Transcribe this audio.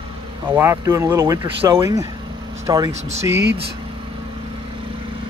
My wife doing a little winter sowing, starting some seeds.